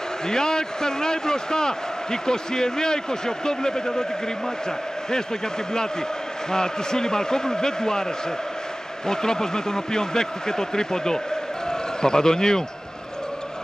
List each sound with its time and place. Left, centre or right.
0.3 s a man's voice: centre
6.5 s a man's voice: centre